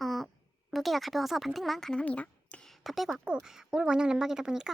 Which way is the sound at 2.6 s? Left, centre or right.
Centre.